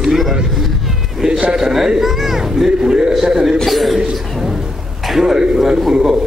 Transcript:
Nechata naye negwera, chata negwera, handiti? Vari kuno.